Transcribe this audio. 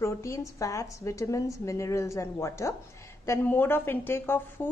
Proteins, fats, vitamins, minerals and water. Then mode of intake of food.